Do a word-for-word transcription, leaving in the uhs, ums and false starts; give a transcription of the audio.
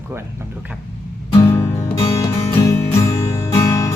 ควรลองดูครับ